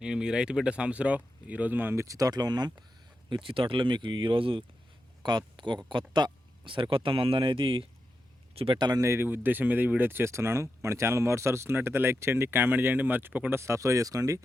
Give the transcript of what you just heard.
నేను మీ రైతు బిడ్డ సాంబశివరావు. ఈరోజు మనం మిర్చి తోటలో ఉన్నాం. మిర్చి తోటలో మీకు ఈరోజు ఒక కొత్త సరికొత్త మందు అనేది చూపెట్టాలనేది ఉద్దేశం మీద ఈ వీడియో చేస్తున్నాను. మన ఛానల్ మరోసారి చూస్తున్నట్టయితే లైక్ చేయండి, కామెంట్ చేయండి, మర్చిపోకుండా సబ్స్క్రైబ్ చేసుకోండి.